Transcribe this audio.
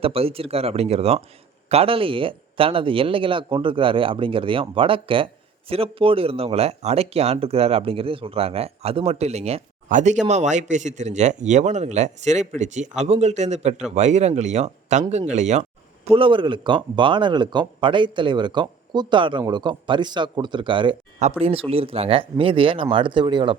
பதிச்சிருக்காரு அப்படிங்கிறதும், கடலையே தனது எல்லைகளாக கொண்டிருக்கிறாரு அப்படிங்கிறதையும், வடக்க சிறப்போடு இருந்தவங்களை அடக்கி ஆண்டிருக்கிறாரு அப்படிங்கிறதையும் சொல்கிறாங்க. அது மட்டும் இல்லைங்க, அதிகமாக வாய் பேசி தெரிஞ்ச யவனர்களை சிறைப்பிடிச்சு அவங்கள்ட்டேருந்து பெற்ற வைரங்களையும் தங்கங்களையும் புலவர்களுக்கும் பாணர்களுக்கும் படைத்தலைவருக்கும் கூத்தாடுறவங்களுக்கும் பரிசாக கொடுத்துருக்காரு அப்படின்னு சொல்லியிருக்கிறாங்க. மீதியை நம்ம அடுத்த வீடியோவில்.